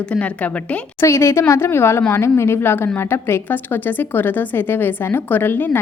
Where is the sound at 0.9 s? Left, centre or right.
Left.